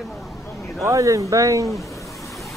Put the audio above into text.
Olhem bem.